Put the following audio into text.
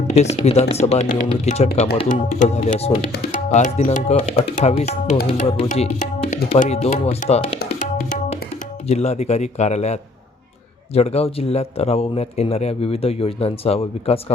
नुकतेच विधानसभा निवडणुकीच्या कामातून मुक्त झाले असून आज दिनांक 28 नोव्हेंबर रोजी दुपारी 2 वाजता जिल्हाधिकारी कार्यालयात जळगाव जिल्ह्यात राबवण्यात येणाऱ्या विविध योजनांचा व विकास.